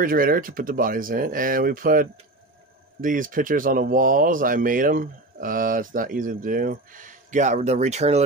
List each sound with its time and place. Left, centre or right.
0.0 s speech: right